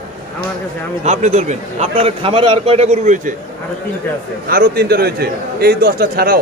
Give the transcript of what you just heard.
আমার কাছে আমি আপনি ধরবেন। আপনার খামারে আর কয়টা গরু রয়েছে? আরো তিনটা আছে। আরো তিনটা রয়েছে এই 10টা ছাড়াও।